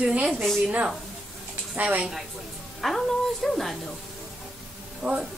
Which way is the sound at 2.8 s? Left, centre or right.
Centre.